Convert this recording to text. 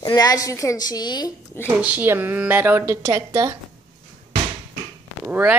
And as you can see a metal detector right.